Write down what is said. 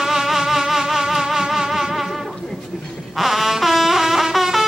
(no speech)